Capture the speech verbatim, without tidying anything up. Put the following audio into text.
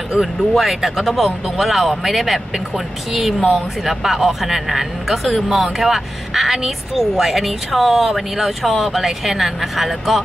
อื่นด้วย แต่ก็ต้องบอกตรงๆว่าเราอ่ะไม่ได้แบบเป็นคนที่มองศิลปะออกขนาดนั้น ก็คือมองแค่ว่าอ่ะอันนี้สวย อันนี้ชอบ อันนี้เราชอบอะไรแค่นั้นนะคะ แล้วก็